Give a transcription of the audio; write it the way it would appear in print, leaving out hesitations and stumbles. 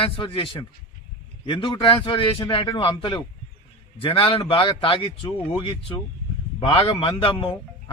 Transfer చేసిండ్రు. ఎందుకు transfer చేసిండ్రు అంటే నువ్వు అమ్ముతలేవు, జనాలను బాగా తాగిచ్చు, ఊగిచ్చు, బాగా మందమ్ము.